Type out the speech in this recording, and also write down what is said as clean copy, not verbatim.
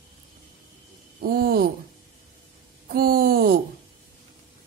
ஊ, கூ.